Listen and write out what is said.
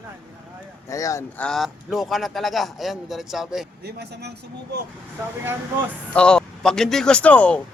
Ayan, luka na talaga. Ayan, madalit sabi. Di masamang sumubok. Sabi nga ni boss. Oo. Pag hindi gusto,